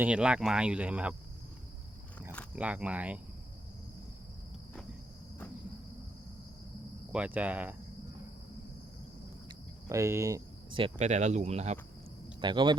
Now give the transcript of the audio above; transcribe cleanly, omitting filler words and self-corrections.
ยังเห็นรากไม้อยู่เลยไหมครับ นะครับรากไม้ กว่าจะ ไปเสร็จไปแต่ละหลุมนะครับ แต่ก็ไม่